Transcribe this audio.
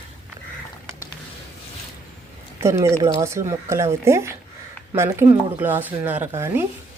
9 గ్లాసులు ముక్కలు అవుతే మనకి 3 గ్లాసులున్నర కానీ.